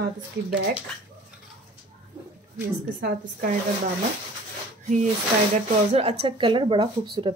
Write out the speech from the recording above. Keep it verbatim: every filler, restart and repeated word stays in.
साथ इसकी बैक, ये इसके साथ इसका आएगा दामन, ये इसका आएगा ट्राउज़र। अच्छा, कलर बड़ा खूबसूरत।